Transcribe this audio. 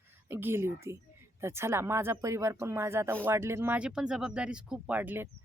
गेली होती. तर चला, माझा परिवार पण माझा आता वाढलेत, माझी पण जबाबदारीच खूप वाढलेत.